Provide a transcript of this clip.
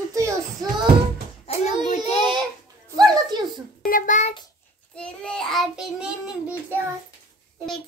Tutuyorsun. Böyle fırlatıyorsun. Anne bak. Seni abinin video.